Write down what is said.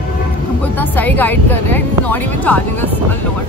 हमको इतना सही गाइड कर रहे हैं, not even charging us a lot.